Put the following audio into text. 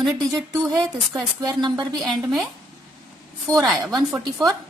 Unit digit 2 है तो इसका स्क्वायर नंबर भी एंड में 4 आया, 144।